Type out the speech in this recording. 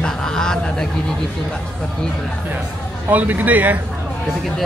Kendaraan ada gini gitu, nggak seperti itu. Oh, lebih gede ya? Lebih gede.